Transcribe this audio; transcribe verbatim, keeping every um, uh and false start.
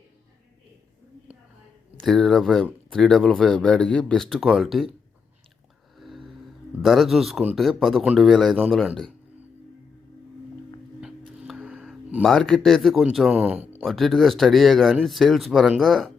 Three double five three double five Byadgi best quality. ధర చూసుకుంటే పదకొండు వేల ఐదు వందలు అండి. మార్కెట్ అయితే కొంచెం అటు ఇటుగా స్టడీయే కానీ సేల్స్ పరంగా.